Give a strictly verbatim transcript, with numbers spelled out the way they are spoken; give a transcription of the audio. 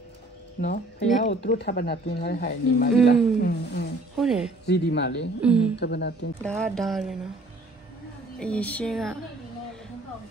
နော်ဖခင်ကိုသူတို့ဌာပနာတွင်ထားတဲ့ဟာနေမှာဒီလား။อืมอืม ဟုတ်တယ် ဇီဒီမှာလေဌာပနာတွင် ဒါကဒါပဲနော်အရင်ရှင်းက။